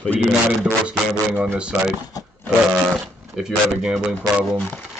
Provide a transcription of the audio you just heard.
We do not endorse gambling on this site. If you have a gambling problem,